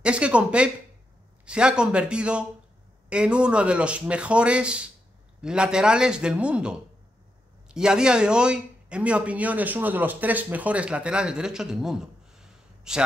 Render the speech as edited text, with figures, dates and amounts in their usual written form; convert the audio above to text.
Es que con Pep se ha convertido en uno de los mejores laterales del mundo. Y a día de hoy, en mi opinión, es uno de los tres mejores laterales derechos del mundo. O sea,